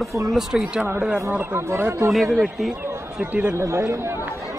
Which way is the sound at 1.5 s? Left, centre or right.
Right.